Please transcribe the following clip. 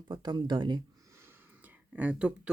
Там далі. Тобто.